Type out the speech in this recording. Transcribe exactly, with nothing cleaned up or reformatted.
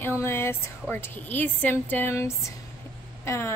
Illness or to ease symptoms. Um,